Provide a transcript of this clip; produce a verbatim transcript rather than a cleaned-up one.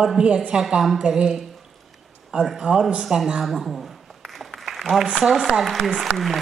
और भी अच्छा काम करे और और उसका नाम हो और सौ साल की उसकी उम्र।